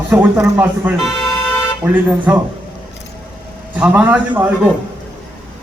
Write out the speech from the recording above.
앞서고 있다는 말씀을 올리면서 자만하지 말고.